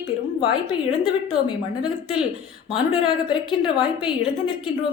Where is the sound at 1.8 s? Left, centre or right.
Centre.